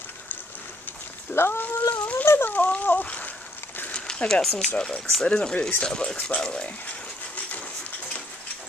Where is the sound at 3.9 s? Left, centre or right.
Left.